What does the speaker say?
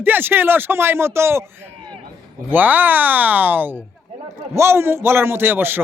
দিয়েছিল সময় মতো। ওয়াও ওয়াও বলার মতোই অবশ্য।